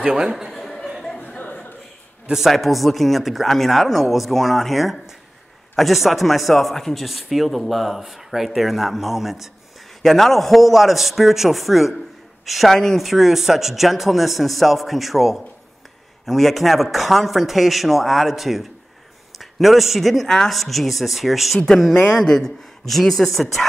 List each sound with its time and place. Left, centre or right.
0.1 s speech: centre
0.5 s a sound: centre
1.2 s chuckle: left
2.5 s speech: centre
12.7 s speech: centre
13.0 s speech: centre
22.1 s speech: centre